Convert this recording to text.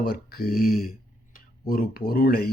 ஒரு பொருளை.